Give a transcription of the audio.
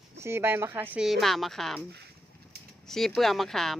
สีใบมะขาม สีหมากมะขาม สีเปลือกมะขาม